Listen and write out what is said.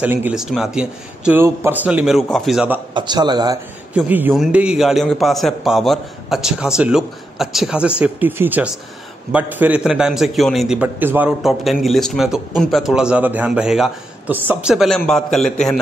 Selling की list में आती हैं, जो पर्सनली मेरे को काफ़ी ज़्यादा अच्छा लगा है, क्योंकि Hyundai की गाड़ियों के पास है पावर, अच्छे खासे लुक, अच्छे खासे safety features, but फिर इतने टाइम से क्यों नहीं थी, बट इस बार वो टॉप 10 की लिस्ट में है, तो उन पर थोड़ा ज़्यादा ध्यान रहेगा। तो सबसे पहले हम बात कर लेते हैं।